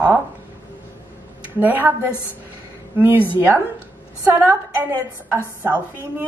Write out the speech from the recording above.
They have this museum set up, and it's a selfie